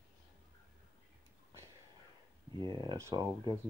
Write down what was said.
Yeah, so I hope you guys